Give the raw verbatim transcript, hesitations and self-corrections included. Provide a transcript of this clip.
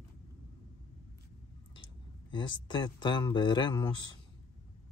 Este tan veremos.